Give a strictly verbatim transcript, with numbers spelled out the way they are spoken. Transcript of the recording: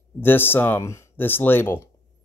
this, um, this label.